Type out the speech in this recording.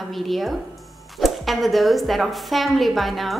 Video. And for those that are family by now,